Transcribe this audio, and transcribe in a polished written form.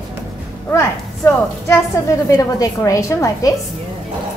Right, so just a little bit of a decoration like this.